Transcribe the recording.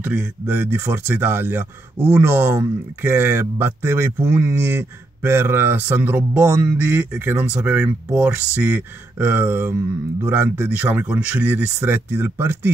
Di Forza Italia, uno che batteva i pugni per Sandro Bondi, che non sapeva imporsi durante, diciamo, i concili ristretti del partito.